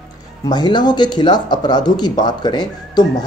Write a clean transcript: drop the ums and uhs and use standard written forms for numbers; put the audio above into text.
महिलाओं के खिलाफ अपराधों की बात करें तो।